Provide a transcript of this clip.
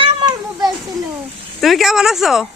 আমার মোবাইল ছিল। তুমি কেমন আছো?